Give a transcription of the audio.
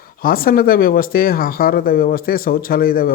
ಆಸನದ ವ್ಯವಸ್ಥೆ, ಆಹಾರದ ವ್ಯವಸ್ಥೆ, ಶೌಚಾಲಯದ.